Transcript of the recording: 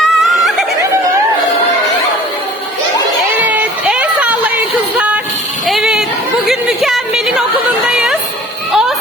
Evet, el sallayın kızlar. Evet, bugün Mükemmel'in okulundayız.